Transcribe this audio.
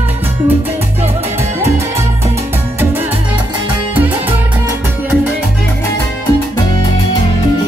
Tus besos que me hacen tanto mal, mejor que tú te alejes, vete.